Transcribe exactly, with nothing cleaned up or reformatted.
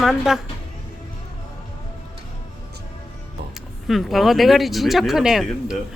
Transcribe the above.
많다. 음, 방어 대가리 진짜 크네. 되겠는데?